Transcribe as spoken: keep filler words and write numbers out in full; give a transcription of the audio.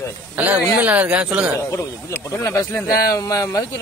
நல்லா உண்மையில நல்லா இருக்கேன், சொல்லுங்க. சொல்லுங்க பஸ்ல இருந்து. நான் ம- மதுக்கூர்.